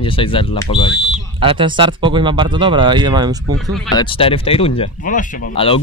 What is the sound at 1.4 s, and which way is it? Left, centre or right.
Speech, centre.